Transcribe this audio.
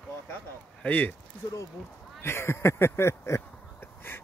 Haye. Kusoo dhawo buurta.